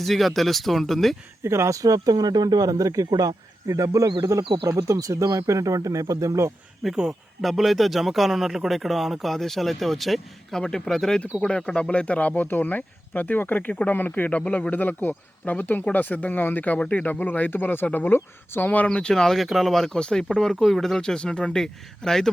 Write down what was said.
ఈజీగా తెలుస్తూ ఉంటుంది. ఇక రాష్ట్ర వ్యాప్తంగా ఉన్నటువంటి వారందరికీ కూడా ఈ డబ్బుల విడుదలకు ప్రభుత్వం సిద్ధమైపోయినటువంటి నేపథ్యంలో మీకు డబ్బులు అయితే జమ కానున్నట్లు కూడా ఇక్కడ మనకు ఆదేశాలు అయితే వచ్చాయి. కాబట్టి ప్రతి రైతుకు కూడా యొక్క డబ్బులు అయితే రాబోతూ ఉన్నాయి. ప్రతి ఒక్కరికి కూడా మనకు ఈ డబ్బుల విడుదలకు ప్రభుత్వం కూడా సిద్ధంగా ఉంది. కాబట్టి ఈ డబ్బులు, రైతు భరోసా డబ్బులు సోమవారం నుంచి 4 ఎకరాల వారికి వస్తాయి. ఇప్పటి వరకు విడుదల చేసినటువంటి రైతు